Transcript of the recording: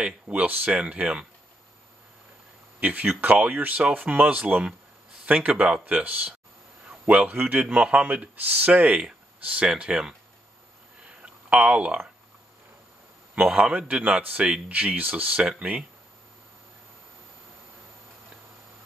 Will send him. If you call yourself Muslim, think about this. Well, who did Muhammad say sent him? Allah. Muhammad did not say Jesus sent me.